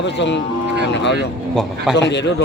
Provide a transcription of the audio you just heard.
ไปส่งอันเขาอยู่ บอกไป ส่งเดี๋ยว